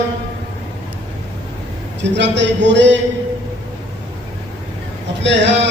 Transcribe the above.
चित्राताई गोरे, आपल्या ह्या.